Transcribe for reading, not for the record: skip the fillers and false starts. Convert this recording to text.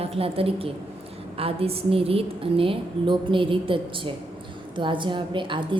દાખલા તરીકે આદેશની રીત અને લોપની રીત જ છે. તો આજે આપણે આદેશ.